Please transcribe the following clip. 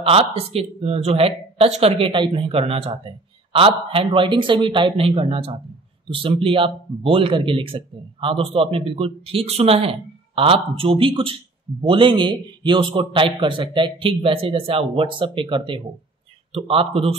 आप इसके जो है टच करके टाइप नहीं करना चाहते, आप हैंड राइटिंग से भी टाइप नहीं करना चाहते, तो सिंपली आप बोल करके लिख सकते हैं। हाँ दोस्तों, आपने बिल्कुल ठीक सुना है, आप जो भी कुछ बोलेंगे ये उसको टाइप कर सकता है, ठीक वैसे जैसे आप व्हाट्सएप पे करते हो। तो आपको दोस्तों।